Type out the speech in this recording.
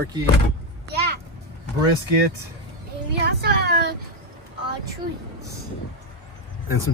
Yeah. Brisket. And we also have treats. And some